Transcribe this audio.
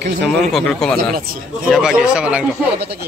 Ming 20-ko man·a. Iaba ge·sa man·angjok.